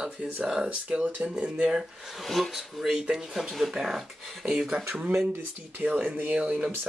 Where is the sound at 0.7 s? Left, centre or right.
Right.